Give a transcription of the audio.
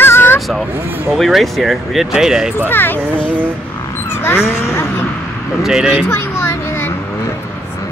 Here, so well, we raced here. We did J-Day, but from J-Day 21 and then.